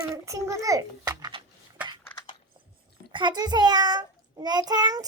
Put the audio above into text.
친구들 가주세요. 네, 태양.